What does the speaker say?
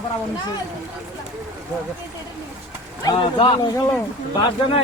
হ্যাঁ, যা। বাস।